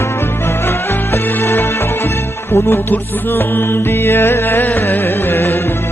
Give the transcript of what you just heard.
Unutursun diye.